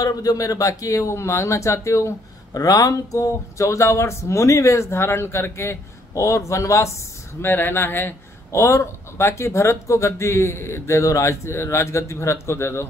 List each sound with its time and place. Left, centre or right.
0.0 s speech: left
7.4 s speech: left
8.5 s speech: left